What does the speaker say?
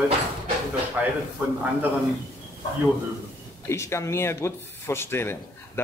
Unterscheidet von anderen Biohöfen. Ich kann mir gut vorstellen,